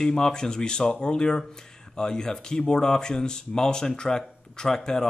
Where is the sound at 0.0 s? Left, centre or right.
Centre.